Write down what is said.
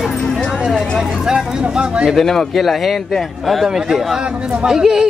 Y tenemos aquí a la gente. ¿Dónde está mi tía? ¿Y qué?